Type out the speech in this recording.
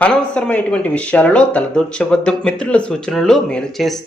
అనవసరమైనటువంటి విషయాలలో తలదూర్చవద్దు. మిత్రుల సూచనలు మేలు చేస్తాయి.